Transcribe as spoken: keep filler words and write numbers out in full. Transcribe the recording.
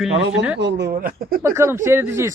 Kalabalık oldu bura. Bakalım seyredeceğiz.